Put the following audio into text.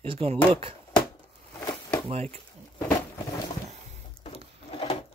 Is going to look like.